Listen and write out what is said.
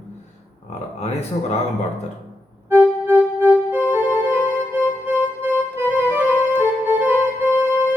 అనేసి ఒక రాగం పాడతారు.